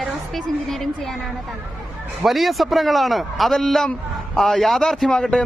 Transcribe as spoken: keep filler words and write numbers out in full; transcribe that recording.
Aerospace engineering ചെയ്യാനാണ് താല്പര്യം. വലിയ സ്വപ്നങ്ങളാണ്, അതെല്ലാം ആ, യാഥാർത്ഥ്യമാകട്ടെ.